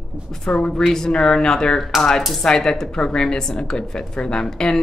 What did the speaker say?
for one reason or another, decide that the program isn't a good fit for them. And